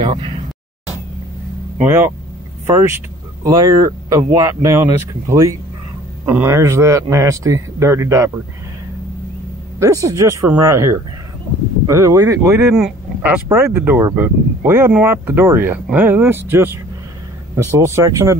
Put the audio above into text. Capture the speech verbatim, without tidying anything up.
Well, first layer of wipe down is complete. And there's that nasty, dirty diaper. This is just from right here. We, we didn't, I sprayed the door, but we hadn't wiped the door yet. This just, this little section of